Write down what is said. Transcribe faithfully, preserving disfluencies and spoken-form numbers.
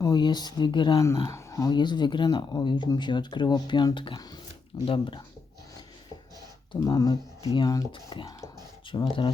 O, jest wygrana. O, jest wygrana. O, już mi się odkryło piątka. Dobra. To mamy piątkę. Trzeba teraz.